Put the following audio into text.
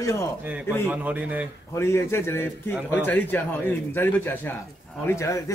你吼，欸，宣传予恁的，予你的这一个去，予你知你食吼，因为毋知你欲食啥，吼，你食。